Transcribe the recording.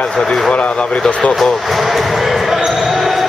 Αυτή τη φορά θα βρει το στόχο.